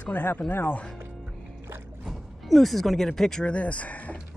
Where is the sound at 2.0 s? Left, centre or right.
Centre.